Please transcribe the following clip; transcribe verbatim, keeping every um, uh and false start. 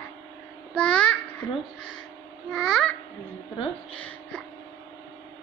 Ba. Terus? Ya. Terus?